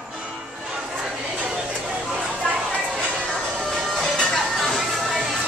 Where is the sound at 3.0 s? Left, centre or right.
Right.